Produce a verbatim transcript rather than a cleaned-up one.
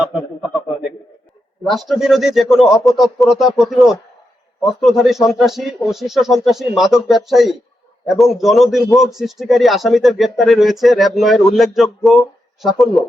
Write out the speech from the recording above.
আপনার প্রভাব আপনারা দেখতে পাবেন। রাষ্ট্রবিরোধী যে কোনো অপতৎপরতা প্রতিরোধ, অস্ত্রধারী সন্ত্রাসী ও শীর্ষ সন্ত্রাসী, মাদক ব্যবসায়ী এবং জনদুর্ভোগ সৃষ্টিকারী আসামিদের গ্রেপ্তারে রয়েছে র্যাব নয়ের উল্লেখযোগ্য সাফল্য।